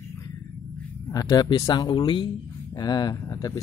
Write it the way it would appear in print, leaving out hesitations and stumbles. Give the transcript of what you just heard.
Ada pisang uli, nah, ada.